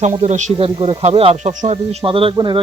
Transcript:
মতো এরা শিকারি করে খাবে। আর সবসময় একটা জিনিস মাথায় রাখবেন, এরা